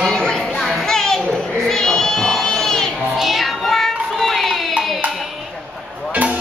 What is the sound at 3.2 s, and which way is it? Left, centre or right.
Child singing, centre.